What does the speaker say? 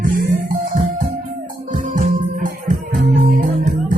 (no speech)